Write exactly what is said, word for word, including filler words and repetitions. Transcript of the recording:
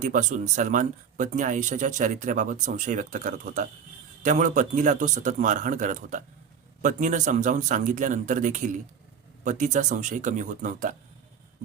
पासून सलमान पत्नी आयेशाच्या चारित्र्याबाबत संशय व्यक्त करत होता. त्यामुळे पत्नीला तो सतत मारहाण करत होता. पत्नीनं समजावून सांगितल्यानंतर देखील पतीचा संशय कमी होत नव्हता.